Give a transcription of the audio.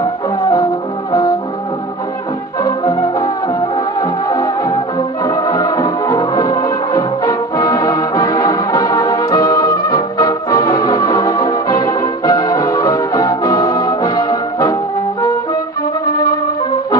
(no speech)